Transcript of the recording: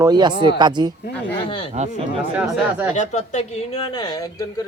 ই আছে কাজী? এটা প্রত্যেক ইউনিয়নে একজন করে।